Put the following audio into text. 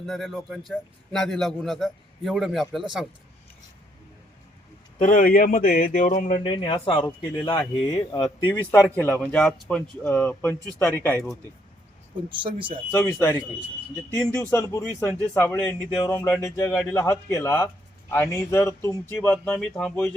म्हणणाऱ्या लोकांच्या नादी लागू नका, एवढं मी आपल्याला सांगतो. तर यामध्ये देवराम लांडे यांनी असा आरोप केलेला आहे, 23 तारखेला, म्हणजे आज 25 तारीख आहे बहुतेक. पण 26 आहे. 26 तारीख आहे. म्हणजे 3 दिवसांपूर्वी संजय साबळे यांनी देवराम लांडेच्या गाडीला हात केला आणि जर तुमची बदनामी थांबवायची.